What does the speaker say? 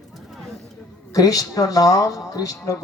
কৃষ্ণ নাম কৃষ্ণ।